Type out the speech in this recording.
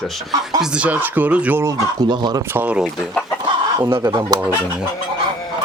Biz dışarı çıkıyoruz, yorulduk. Kulaklarım sağır oldu ya. Onlar da ben bağırdım ya.